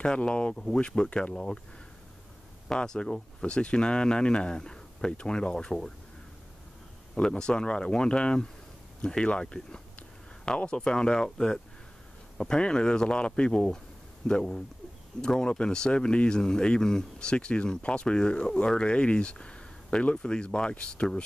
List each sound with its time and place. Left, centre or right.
0.0 s speech: centre
2.7 s speech: centre
7.2 s speech: centre